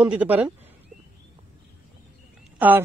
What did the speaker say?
দিতে পারেন। আর।